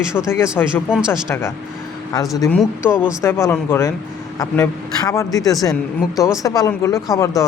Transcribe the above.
600 থেকে 650 টাকা। আর যদি মুক্ত অবস্থায় পালন করেন, আপনি খাবার দিতেছেন, মুক্ত অবস্থায় পালন করলেও খাবার দেওয়া।